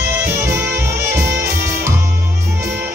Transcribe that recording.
(no speech)